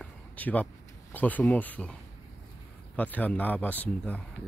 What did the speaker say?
집 앞 코스모스 밭에 한번 나와봤습니다.